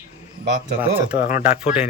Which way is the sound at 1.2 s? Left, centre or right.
Left.